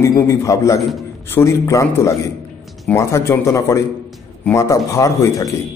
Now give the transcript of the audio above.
বমি বমি ভাব লাগে, শরীর ক্লান্ত লাগে, মাথার যন্ত্রণা করে, মাথা ভার হয়ে থাকে।